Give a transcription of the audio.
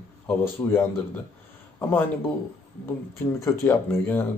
Havası uyandırdı. Ama hani bu filmi kötü yapmıyor. Genel